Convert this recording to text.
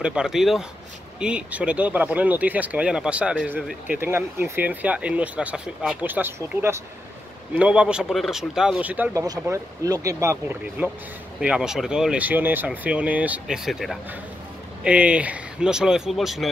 Prepartido y sobre todo para poner noticias que vayan a pasar, es decir, que tengan incidencia en nuestras apuestas futuras. No vamos a poner resultados y tal, vamos a poner lo que va a ocurrir, ¿no? Digamos, sobre todo lesiones, sanciones, etcétera. No solo de fútbol, sino